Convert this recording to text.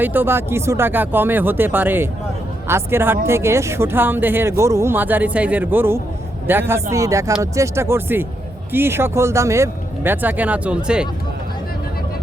হয়তোবা কিছু টাকা কমে হতে পারে। আজকের হাট থেকে সুঠাম দেহের গরু, মাঝারি সাইজের গরু দেখাচ্ছি, দেখানোর চেষ্টা করছি কি সকল দামে বেচা কেনা চলছে।